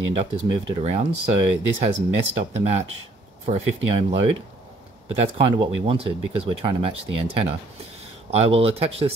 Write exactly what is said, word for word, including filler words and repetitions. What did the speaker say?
The inductors moved it around, so this has messed up the match for a fifty ohm load, but that's kind of what we wanted because we're trying to match the antenna. I will attach this.